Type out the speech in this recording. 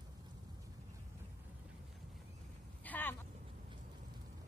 Than.